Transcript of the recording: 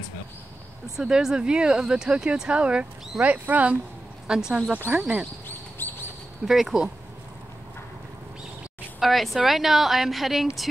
So there's a view of the Tokyo Tower right from Anchan's apartment. Very cool. Alright, so right now I am heading to